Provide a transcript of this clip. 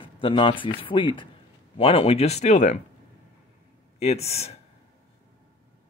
the Nazis' fleet. Why don't we just steal them? It's